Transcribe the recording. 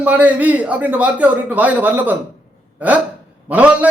மனைவி அப்படின்ற வார்த்தை அவர்கிட்ட வாயில வரல பாருங்க. மணவாளனா.